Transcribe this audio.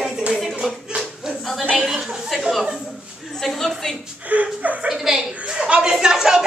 Take a look. Oh, the baby. Take a look. Take a look, see. Let's get the baby. Oh, this not your